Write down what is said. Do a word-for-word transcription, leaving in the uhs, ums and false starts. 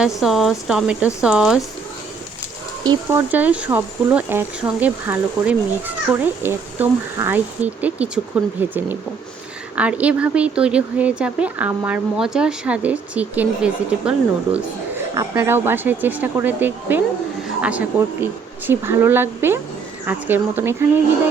Sauce, tomato sauce. এই পর্যায়ে সবগুলো একসঙ্গে ভালো করে মিক্সড করে একদম হাই হিটে কিছুক্ষণ ভেজে নেব। আর এভাবেই তৈরি হয়ে যাবে আমার মজার স্বাদের chicken vegetable noodles. আপনারাও বাসায় চেষ্টা করে দেখবেন, আশা করছি ভালো লাগবে। আজকের মতন এখানেই বিদায়।